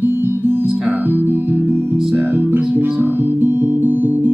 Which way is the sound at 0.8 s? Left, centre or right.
Right.